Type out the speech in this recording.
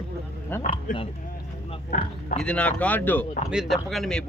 నాన్న, నాన్న. ఇది నా కార్డు, మీరు చెప్పకండి మీ.